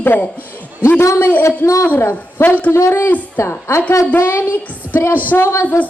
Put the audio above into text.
Відомий етнограф, фольклориста, академік з Пряшова.